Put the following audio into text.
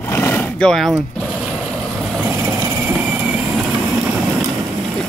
Go, Alan.